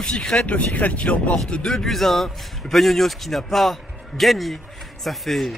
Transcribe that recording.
Fikret, le Fikret qui l'emporte 2-1. Le Panionios qui n'a pas gagné. Ça fait